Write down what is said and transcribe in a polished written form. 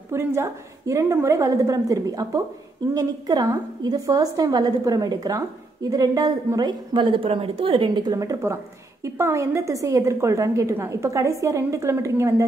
புரிஞ்சா? 2 முறை வலதுபுறம் திரும்பி. அப்போது இங்கே நிற்கிறான், இது ஃபர்ஸ்ட் டைம் வலதுபுறம் எடுக்கிறான், இது ரெண்டாவது முறை வலதுபுறம் எடுத்து ஒரு 2 கிலோமீட்டர் போகிறான். இப்போ அவன் எந்த திசையை எதிர்கொள்கிறான்னு கேட்டிருக்கான். இப்போ கடைசியாக 2 கிலோமீட்டர் இங்கே.